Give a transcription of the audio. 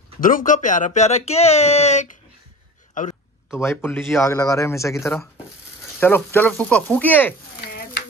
ध्रुव का प्यारा प्यारा केक। अब तो भाई पुल्ली जी आग लगा रहे हैं हमेशा की तरह। चलो चलो फूको, फूकिए।